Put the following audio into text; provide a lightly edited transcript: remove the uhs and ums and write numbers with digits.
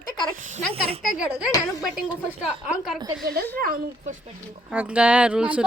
Correct, ನಂಗೆ ಕರೆಕ್ಟಾಗಿ ಹೇಳಿದ್ರೆ ನನಗೆ ಬ್ಯಾಟಿಂಗು ಫಸ್ಟ್, ಅವ್ನು ಕರೆಕ್ಟಾಗಿ ಹೇಳಿದ್ರೆ ಅವ್ನಿಗೆ ಫಸ್ಟ್ ಬ್ಯಾಟಿಂಗು. ಹಂಗ ರೂಲ್ಸ್.